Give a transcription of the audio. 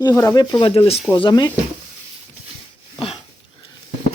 Ігора випровадили з козами.